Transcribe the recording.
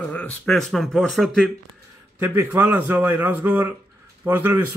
S pesmom Poslati. Tebi hvala za ovaj razgovor. Pozdravi.